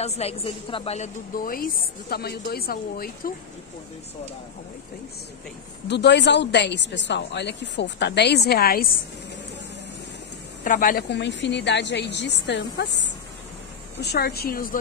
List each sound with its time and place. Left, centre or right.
0.0 s a woman's voice: left
5.9 s a woman's voice: left
10.6 s a woman's voice: left